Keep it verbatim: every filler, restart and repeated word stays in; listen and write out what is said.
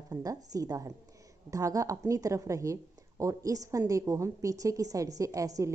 फंदा सीधा है। धागा अपनी तरफ रहे और इस फंदे को हम पीछे की साइड से ऐसे।